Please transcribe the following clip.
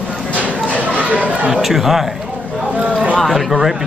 You're too high. Got to go right.